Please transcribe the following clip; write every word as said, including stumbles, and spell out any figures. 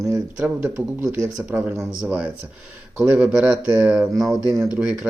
Треба буде погуглити, як це правильно називається. Коли ви берете на один і на другий край.